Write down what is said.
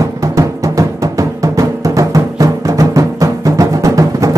(no speech)